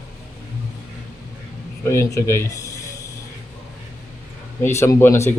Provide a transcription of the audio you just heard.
So ayan siya guys. May isang buwan na siguro.